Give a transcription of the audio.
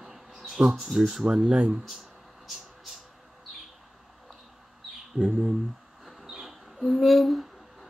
Oh, there's one line. Amen. Amen.